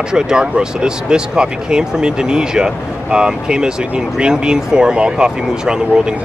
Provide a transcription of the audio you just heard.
Dark roast. So this coffee came from Indonesia, came in green bean form. All coffee moves around the world in